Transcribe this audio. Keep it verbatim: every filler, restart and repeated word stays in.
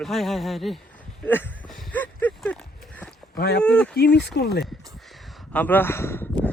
High high high রে ভাই, আপনি কি মিস করলেন? আমরা।